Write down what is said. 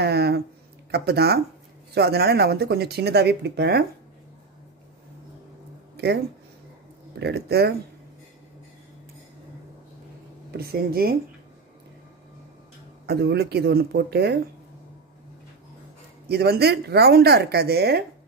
Cup தான். So அதனால் நான் வந்து கொஞ்சம் சின்னதாகவே பிடிப்பேன். ஓகே, இப்படி எடுத்து இப்படி செஞ்சு அது உழுக்கு இது ஒன்று போட்டு, இது வந்து ரவுண்டாக இருக்காது.